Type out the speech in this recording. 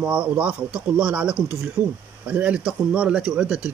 مضاعفه واتقوا الله لعلكم تفلحون. بعدين قال اتقوا النار التي اعدت.